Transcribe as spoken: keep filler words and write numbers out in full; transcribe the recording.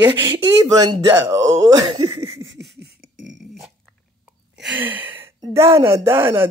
Even though Donna, Donna,